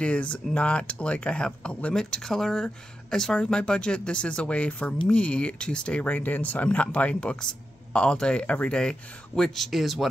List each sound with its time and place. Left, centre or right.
0.0 s speech: centre